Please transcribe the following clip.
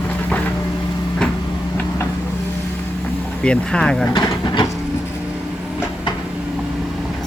เปลี่ยนท่ากัน